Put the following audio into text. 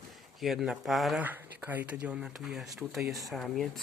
Jedna para. Czekaj, to gdzie ona tu jest? Tutaj jest samiec.